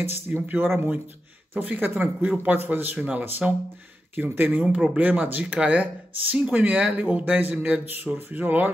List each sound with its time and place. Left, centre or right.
0.0 s speech: right
4.6 s speech: centre
4.9 s speech: right